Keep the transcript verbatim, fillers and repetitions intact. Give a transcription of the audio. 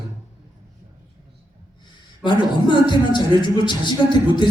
만약 엄마한테만 잘해주고 자식한테 못해.